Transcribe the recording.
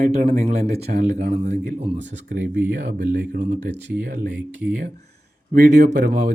ആയിട്ടാണ് നിങ്ങൾ എന്റെ ചാനൽ കാണുന്നതെങ്കിൽ ഒന്ന് സബ്സ്ക്രൈബ് ചെയ്യുക, ആ ബെല്ലൈക്കൺ ഒന്ന് ടച്ച് ചെയ്യുക, ലൈക്ക് ചെയ്യുക, വീഡിയോ പരമാവധി.